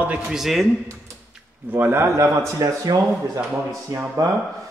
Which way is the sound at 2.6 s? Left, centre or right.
Right.